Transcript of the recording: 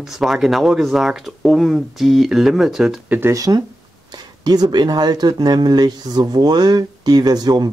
Und zwar genauer gesagt um die Limited Edition. Diese beinhaltet nämlich sowohl die Version